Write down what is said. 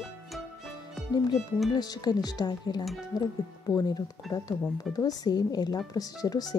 ನಿಮಗೆ boneless chicken ಇಷ್ಟ ಆಗಿಲ್ಲ ಅಂತಂದರೆ ವಿತ್ ಬೋನ್ ಇರೋದು ಕೂಡ ತೊಗೊಬೋದು. ಸೇಮ್ ಎಲ್ಲ ಪ್ರೊಸೀಜರು.